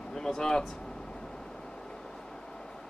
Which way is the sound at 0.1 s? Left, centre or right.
Centre.